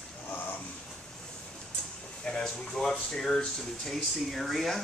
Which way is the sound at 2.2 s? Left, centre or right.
Centre.